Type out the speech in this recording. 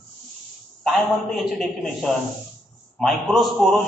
काय म्हणते याची डेफिनेशन? मायक्रोस्पोरो.